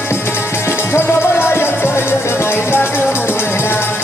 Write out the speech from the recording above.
खंडोबरायाचं येड बाई लागलं मुरळीला.